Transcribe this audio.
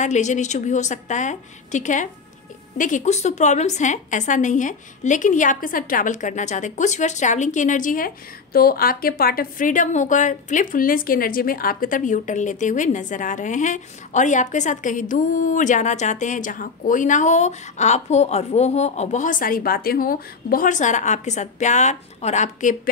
Religion issue भी हो सकता है, ठीक है। देखिए कुछ तो प्रॉब्लम्स हैं, ऐसा नहीं है, लेकिन ये आपके साथ ट्रैवल करना चाहते हैं। कुछ वर्ष ट्रैवलिंग की एनर्जी है, तो आपके पार्टनर फ्रीडम होकर प्लेफुलनेस की एनर्जी में आपकी तरफ यू टर्न लेते हुए नजर आ रहे हैं और ये आपके साथ कहीं दूर जाना चाहते हैं जहां कोई ना हो, आप हो और वो हो, और बहुत सारी बातें हो, बहुत सारा आपके साथ प्यार और आपके।